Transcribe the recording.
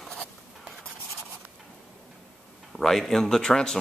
Right in the transom.